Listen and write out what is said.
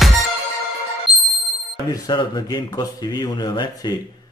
Mir sarad na game ko ste vi, unio meci.